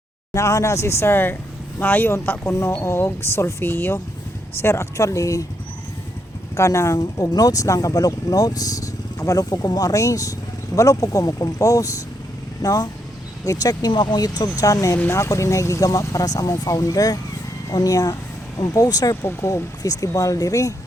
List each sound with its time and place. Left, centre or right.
0.3 s speech: left
6.6 s speech: left
7.0 s speech: left
19.2 s speech: left
19.8 s speech: left